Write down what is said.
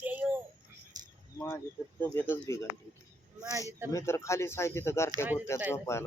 माझी तर तब्येतच बिघडली. माझी तर मी तर खालीच आहे तिथं गारट्या गुरट्यात झोपायला.